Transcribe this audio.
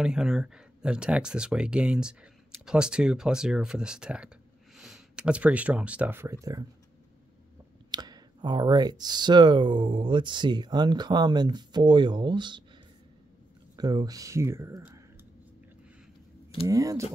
Hunter that attacks this way gains +2/+0 for this attack. That's pretty strong stuff right there. All right, so let's see. Uncommon foils go here. And